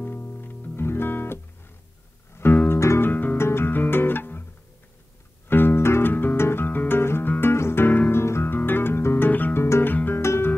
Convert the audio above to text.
(no speech)